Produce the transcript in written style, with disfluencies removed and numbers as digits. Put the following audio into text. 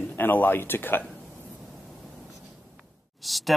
And allow you to cut. Step